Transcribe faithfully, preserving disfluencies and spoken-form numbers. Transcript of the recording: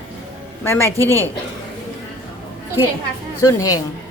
ไม่ไม่ที่นี่ ที่ ซุนเฮง ซุนเฮง